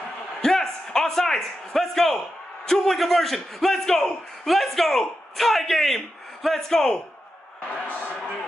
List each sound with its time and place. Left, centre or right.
0.4 s a sound: centre
2.6 s a man's voice: centre
7.7 s speech: left